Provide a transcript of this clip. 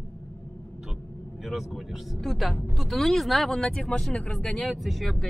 Тут не разгонишься. Тут-то, ну не знаю, вон на тех машинах разгоняются, еще и обгоняют.